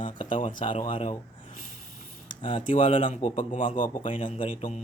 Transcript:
Katawan sa araw-araw. Tiwala lang po pag gumagawa po kayo ng ganitong.